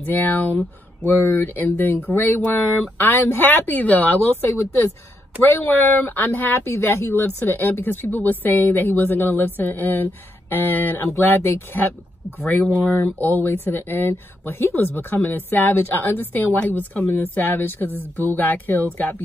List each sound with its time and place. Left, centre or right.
0.0 s speech: left
5.4 s speech: left